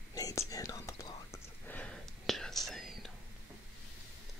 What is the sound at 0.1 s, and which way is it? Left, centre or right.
Whispering, centre.